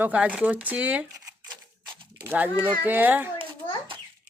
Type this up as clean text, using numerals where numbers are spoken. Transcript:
কাজ করছি গাছগুলোকে।